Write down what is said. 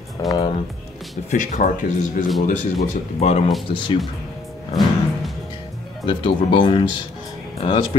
The fish carcass is visible. This is what's at the bottom of the soup. Leftover bones. That's pretty.